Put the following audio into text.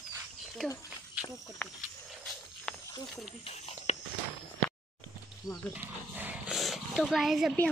तो गाइस अभी।